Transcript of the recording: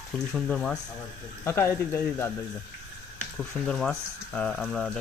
খুবই সুন্দর মাছ। কাকা এদিক দাও, এদিক দাও, এদিক দাও। খুব সুন্দর মাছ আমরা।